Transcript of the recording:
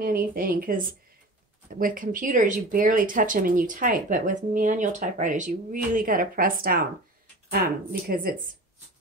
Anything, because with computers you barely touch them and you type, but with manual typewriters you really got to press down because it's